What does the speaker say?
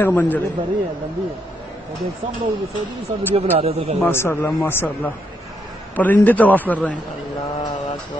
का मंजर है। बड़ी है, लंबी है। और देख सब लोग सऊदी भी सब वीडियो बना रहे हैं उधर। माशाअल्लाह माशाअल्लाह, परिंदे तवाफ कर रहे हैं। अल्लाह।